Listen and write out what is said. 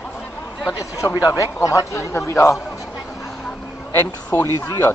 Dann ist sie schon wieder weg. Warum hat sie sich denn wieder entfolisiert?